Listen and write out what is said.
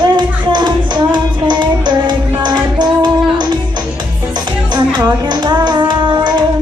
Sticks and stones may break my bones. I'm talking loud.